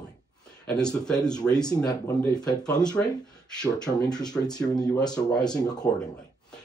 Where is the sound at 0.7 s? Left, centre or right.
Centre.